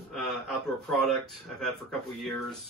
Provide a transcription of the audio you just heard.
Outdoor product I've had for a couple years.